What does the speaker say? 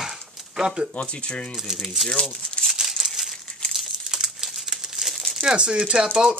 Dropped it. Once each turn, you pay 0. Yeah, so you tap out.